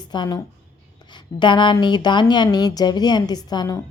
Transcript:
ధనాన్ని ధాన్యాన్ని జవిరి అందిస్తాను.